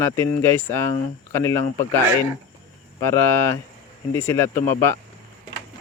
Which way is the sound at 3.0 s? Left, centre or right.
Centre.